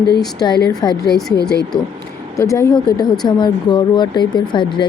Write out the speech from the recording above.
স্টাইলের fried rice হয়ে যাইতো। তো যাই হোক, এটা হচ্ছে আমার ঘরোয়া টাইপের ফ্রাইড রাইস।